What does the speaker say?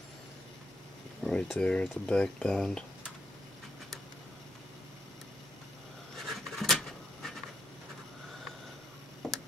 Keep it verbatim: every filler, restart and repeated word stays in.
Right there at the back bend.